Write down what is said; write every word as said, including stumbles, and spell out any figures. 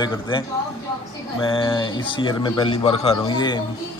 करते हैं। मैं इस ईयर में पहली बार खा रहा हूँ ये।